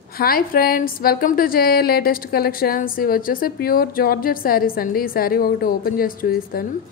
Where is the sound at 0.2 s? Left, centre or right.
Left.